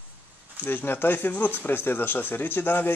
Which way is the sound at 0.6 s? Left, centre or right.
Left.